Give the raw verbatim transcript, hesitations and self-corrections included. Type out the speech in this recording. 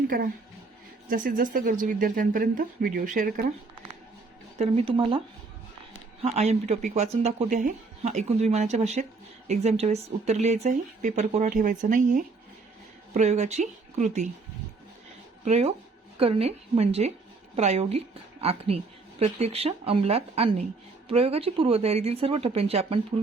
करा. जास्तीत जास्त गरजू विद्यार्थ्यांपर्यंत व्हिडिओ शेअर करा. तर मी तुम्हाला हा I am P topic वाचून दाखवते आहे. हा ऐकून तुम्ही मनाच्या भाषेत एक्झामच्या वेळेस उत्तर लिहायचं आहे. पेपर कोरा ठेवायचा नाही आहे. प्रयोगाची कृती. प्रयोग करणे म्हणजे प्रायोगिक आखणी, प्रत्यक्ष अंमलात आणणे. प्रयोगाची पूर्वतयारीतील सर्व टप्प्यांची आपण पूर्वी.